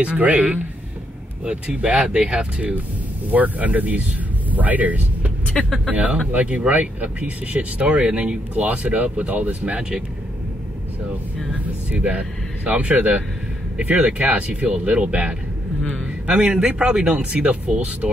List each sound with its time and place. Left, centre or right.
0.0 s speech: right
1.4 s a man's voice: right
3.3 s speech: right
5.5 s speech: centre
5.9 s speech: right
8.5 s a man's voice: right
11.6 s a man's voice: right; by 17.1 s centre
17.1 s speech: right